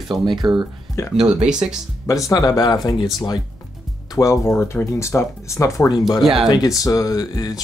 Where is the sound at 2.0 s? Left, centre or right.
Left.